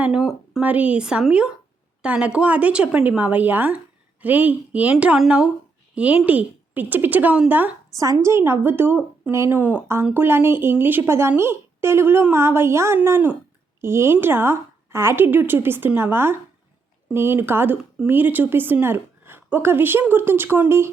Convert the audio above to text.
మరి సంయు తనకు అదే చెప్పండి మావయ్య. రే ఏంట్రా అన్నావు? ఏంటి పిచ్చి పిచ్చిగా ఉందా? సంజయ్ నవ్వుతూ, నేను అంకుల్ అనే ఇంగ్లీషు పదాన్ని తెలుగులో మావయ్య అన్నాను. ఏంట్రా యాటిట్యూడ్ చూపిస్తున్నావా? నేను కాదు, మీరు చూపిస్తున్నారు. ఒక విషయం గుర్తుంచుకోండి.